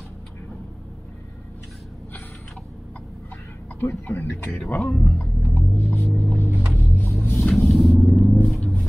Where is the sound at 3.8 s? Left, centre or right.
Left.